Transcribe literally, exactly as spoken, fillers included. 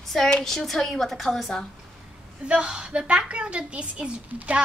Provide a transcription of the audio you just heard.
So she'll tell you what the colours are. The, the background of this is dark.